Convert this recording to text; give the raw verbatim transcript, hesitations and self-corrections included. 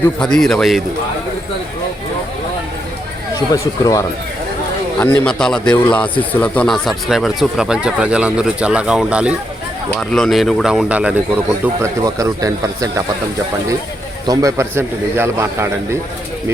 పది ఇరవై ఐదు శుభ శుక్రవారం. అన్ని మతాల దేవుళ్ళ ఆశీస్సులతో నా సబ్స్క్రైబర్స్, ప్రపంచ ప్రజలందరూ చల్లగా ఉండాలి, వారిలో నేను కూడా ఉండాలని కోరుకుంటూ, ప్రతి ఒక్కరూ టెన్ పర్సెంట్ అబద్ధం చెప్పండి, తొంభై పర్సెంట్ నిజాలు మాట్లాడండి. మీ.